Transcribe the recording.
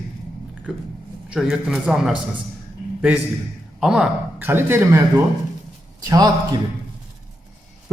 Şöyle yırttığınızda anlarsınız. Bez gibi. Ama kaliteli Merdoğan kağıt gibi.